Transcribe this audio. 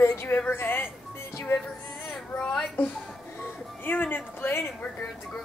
Bed you ever had, bed you ever had, right? Even if the plan didn't work out, the girl.